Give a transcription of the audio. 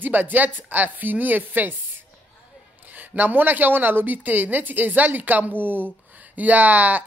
Badiat afini ye fesse. Namonaki yango, nalobi te neti eza likambo ya.